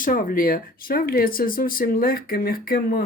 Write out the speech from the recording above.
Шавлія. Шавлія – це зовсім легке, м'яке масло.